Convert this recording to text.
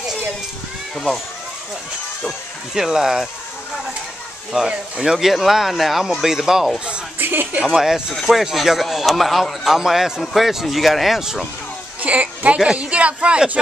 Come on. Get in line. All right. When y'all get in line now, I'm gonna be the boss. I'm gonna ask some questions. I'm gonna ask some questions. You gotta answer them. KK, you get up front.